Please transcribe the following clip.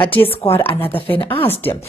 Tea Squad, another fan asked.